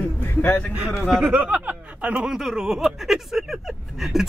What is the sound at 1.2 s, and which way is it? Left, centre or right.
Speech, centre.